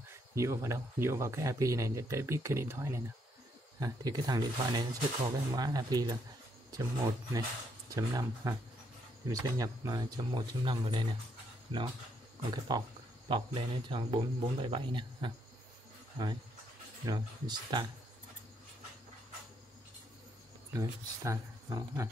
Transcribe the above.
Dựa vào đâu? Dựa vào cái IP này để biết cái điện thoại này nè. Thì cái thằng điện thoại này nó sẽ có cái mã IP là chấm 1 này, chấm 5 ha. Thì mình sẽ nhập chấm 1.5 vào đây nè. Nó còn cái port port đây nó cho 4477 nè ha. Đấy. Rồi start. Đấy, start đó ha.